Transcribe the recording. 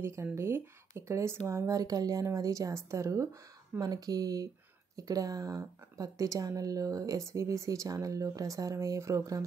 అండి. ఇక్కడే స్వామివారి కళ్యాణం అది చేస్తారు. మనకి ఇక్కడ భక్తి ఛానల్లో, SVBC ఛానల్లో ప్రసారం అయ్యే ప్రోగ్రామ్స్.